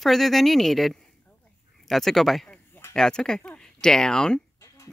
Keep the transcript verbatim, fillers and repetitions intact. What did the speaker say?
Further than you needed. That's a go by. That's okay. Down.